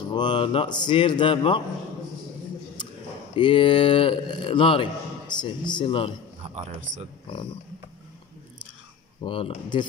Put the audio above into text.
Voilà، سير دابا l'arrêt، سير سير l'arrêt. Arrêt أستاذ. Voilà، دير.